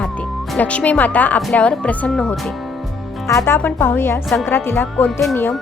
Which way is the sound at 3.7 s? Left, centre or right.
Left.